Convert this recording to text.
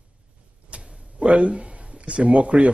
Well, it's a mockery of